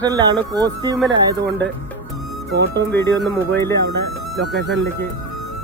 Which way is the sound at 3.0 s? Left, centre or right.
Centre.